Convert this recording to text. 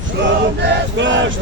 Щоб не.